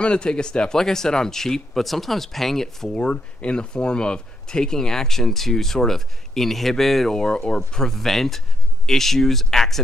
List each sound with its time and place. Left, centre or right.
0.0 s speech: centre
2.9 s speech: centre